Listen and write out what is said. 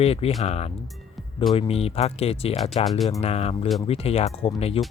ศวิหาร โดยมีพระเกจิอาจารย์เรืองนามเรืองวิทยาคมในยุค